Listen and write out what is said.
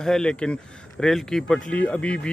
है, लेकिन रेल की पटरी अभी भी।